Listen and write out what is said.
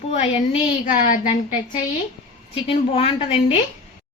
అవన్నీ ఇక దానికి టచ్ అయ్యి చికెన్ బాగుంటుందండి.